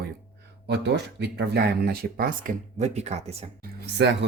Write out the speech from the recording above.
Отож, відправляємо наші паски випікатися. Все.